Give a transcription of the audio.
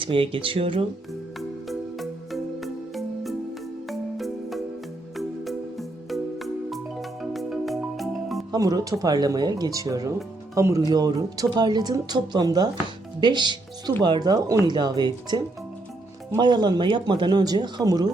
Geçiyorum. Hamuru toparlamaya geçiyorum. Hamuru yoğurup toparladım. Toplamda 5 su bardağı un ilave ettim. Mayalanma yapmadan önce hamuru